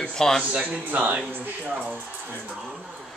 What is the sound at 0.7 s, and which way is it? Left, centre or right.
Speech, right.